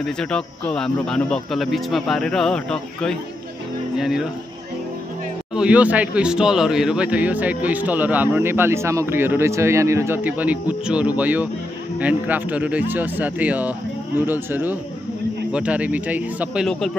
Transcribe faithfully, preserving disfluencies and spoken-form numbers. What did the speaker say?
चाहिँ टक्क हाम्रो भानुभक्तलाई बिचमा पारेर हो टक्कै यहाँनिर। अब यो साइडको स्टलहरू हेरौँ है त। यो साइडको स्टलहरू हाम्रो नेपाली सामग्रीहरू रहेछ। यहाँनिर जति पनि कुच्चोहरू भयो, ह्यान्डक्राफ्टहरू रहेछ, साथै नुडल्सहरू, बटारे मिठाई, सबै लोकल।